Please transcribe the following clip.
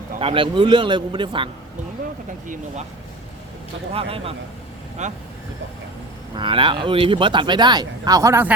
ตามอะไรกูไม่รู้เรื่องเลยกูไม่ได้ฟัง มึงก็กัปตันทีมเลยวะ มากูพากให้มา ฮะ มาแล้วลูกนี้พี่เบิร์ตตัดไปได้เอาเข้าทางแถ